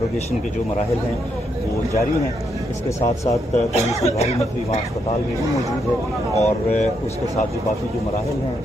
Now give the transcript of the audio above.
Interrogation के जो मराहिल हैं वो जारी हैं। इसके साथ साथ पुलिस की भारी नफरी वहाँ अस्पताल में भी मौजूद है और उसके साथ जो बाकी जो मराहिल हैं।